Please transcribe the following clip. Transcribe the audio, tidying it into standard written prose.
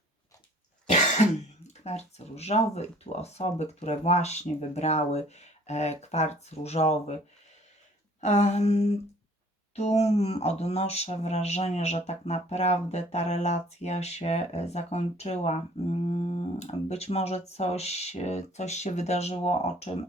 Kwarc różowy i tu osoby, które właśnie wybrały kwarc różowy. Tu odnoszę wrażenie, że tak naprawdę ta relacja się zakończyła. Być może coś się wydarzyło, o czym